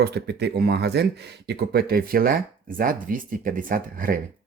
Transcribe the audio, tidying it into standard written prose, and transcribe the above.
Просто піти у магазин і купити філе за 250 гривень.